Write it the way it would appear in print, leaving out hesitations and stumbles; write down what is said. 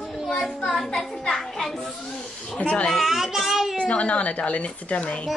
No, darling, it's not a nana, darling, it's a dummy.